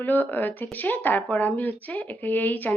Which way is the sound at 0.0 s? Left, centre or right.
Left.